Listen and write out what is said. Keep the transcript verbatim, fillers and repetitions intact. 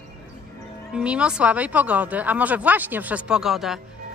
Mimo słabej pogody, a może właśnie przez pogodę.